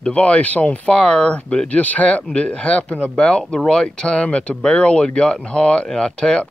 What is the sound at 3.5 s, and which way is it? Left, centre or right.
Speech, centre.